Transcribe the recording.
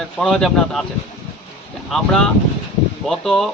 প্রণয় দেবনাথ আছেন। আমরা গত